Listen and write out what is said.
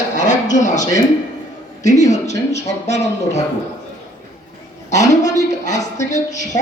আরেকজন আসেন, তিনি হচ্ছেন সর্বানন্দ ঠাকুর। আনুমানিক আজ থেকে 6